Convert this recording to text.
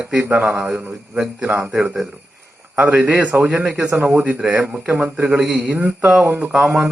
ವ್ಯಕ್ತಿ ಇದ್ದಾನ ಇವನು ವ್ಯಕ್ತಿನ ಅಂತ ಹೇಳ್ತಾ ಇದ್ರು. ಆದ್ರೆ ಇದೇ ಸೌಜನ್ಯ ಕೇಸನ್ನು ಓದಿದ್ರೆ ಮುಖ್ಯಮಂತ್ರಿಗಳಿಗೆ ಇಂಥ ಒಂದು ಕಾಮಾಂಧ.